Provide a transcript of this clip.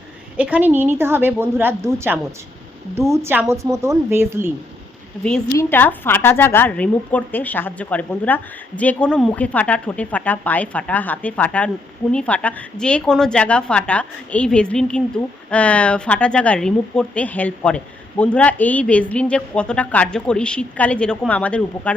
এখানে নিয়ে নিতে হবে বন্ধুরা 2 চামচ মতন ভেজলিন। ভেজলিনটা ফাটা জায়গা রিমুভ করতে সাহায্য করে বন্ধুরা। যে কোনো মুখে ফাটা, ঠোঁটে ফাটা, পায়ে ফাটা, হাতে ফাটা, কুনি ফাটা, যে কোনো জায়গা ফাটা, এই ভেজলিন কিন্তু ফাটা জায়গা রিমুভ করতে হেল্প করে বন্ধুরা। এই ভেজলিন যে কতটা কার্যকরী, শীতকালে যেরকম আমাদের উপকার।